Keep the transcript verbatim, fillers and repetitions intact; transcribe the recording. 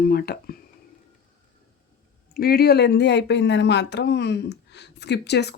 అనమాట. వీడియో లెంది అయిపోయిందని మాత్రం స్కిప్ చేసుకో.